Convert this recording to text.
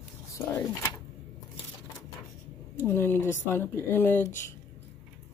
Sorry. And then you just line up your image.